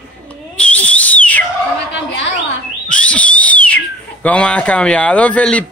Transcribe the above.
¿Cómo ha cambiado, va? ¿Cómo has cambiado, Felipe?